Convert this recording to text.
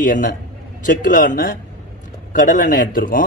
எண்ணெய், செக்கில் எண்ணெய், கடலை எண்ணெய் எடுத்திருக்கோம்.